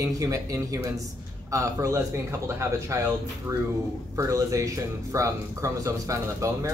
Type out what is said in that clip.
In humans, for a lesbian couple to have a child through fertilization from chromosomes found in the bone marrow.